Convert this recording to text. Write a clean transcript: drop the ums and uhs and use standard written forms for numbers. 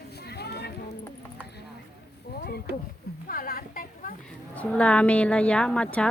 สุราเมรยมัชฌะ